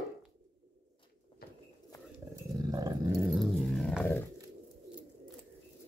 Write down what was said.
(no speech)